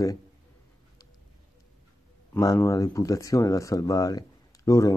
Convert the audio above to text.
Ma hanno una reputazione da salvare. Loro.